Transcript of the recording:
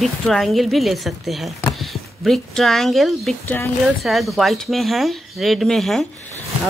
Brick triangle भी ले सकते हैं। ब्रिक ट्रायंगल शायद वाइट में है, रेड में है।